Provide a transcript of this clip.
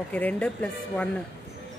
Okay, 2 + 1.